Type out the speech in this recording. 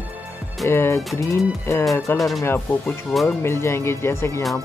Green colour में आपको कुछ वर्ड मिल जाएंगे, जैसे कि यहाँ।